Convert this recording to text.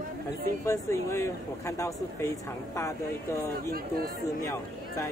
很兴奋，是因为我看到是非常大的一个印度寺庙，在。